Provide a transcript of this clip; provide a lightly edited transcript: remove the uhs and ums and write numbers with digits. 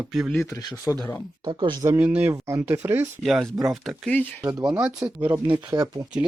Пів літри 600 грам. Також замінив антифриз. Я брав такий, 12, виробник Хепу.